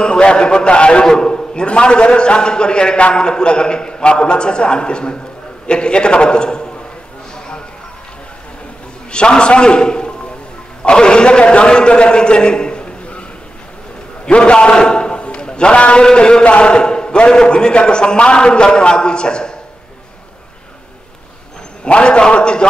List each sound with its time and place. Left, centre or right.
0.0 s a man's voice: left
7.3 s a sound: left
9.1 s a man's voice: left
14.2 s a man's voice: left
21.8 s a man's voice: left